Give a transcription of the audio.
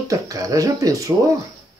Puta, cara, já pensou?